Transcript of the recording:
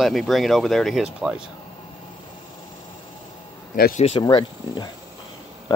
Let me bring it over there to his place. That's just some red.